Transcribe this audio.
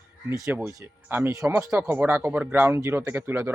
নিচে বইছে। আমি সমস্ত খবরাখবর গ্রাউন্ড জিরো থেকে তুলে ধরা।